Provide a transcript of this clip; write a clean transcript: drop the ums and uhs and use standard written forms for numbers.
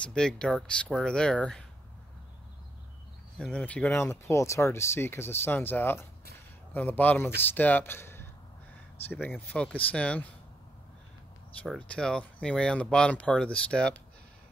It's a big dark square there. And then if you go down the pool, it's hard to see because the sun's out. But on the bottom of the step, see if I can focus in. It's hard to tell. Anyway, on the bottom part of the step,